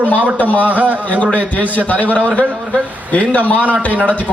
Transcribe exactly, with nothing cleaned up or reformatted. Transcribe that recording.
மாவட்டமாக எங்களுடைய தேசிய தலைவர் அவர்கள் இந்த மாநாட்டை நடத்தி.